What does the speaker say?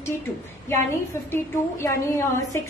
52 यानी 52 यानी 6।